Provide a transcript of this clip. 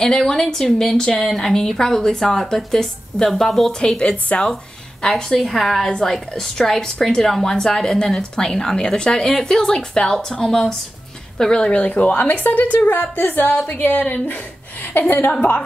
And I wanted to mention, I mean, you probably saw it, but the bubble tape itself actually has like stripes printed on one side and then it's plain on the other side. And it feels like felt almost, but really, really cool. I'm excited to wrap this up again and then unbox.